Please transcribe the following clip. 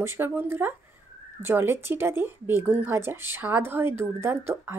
নমস্কার বন্ধুরা, জলের ছিটা দিয়ে বেগুন ভাজা স্বাদ হয় দুর্দান্ত আর।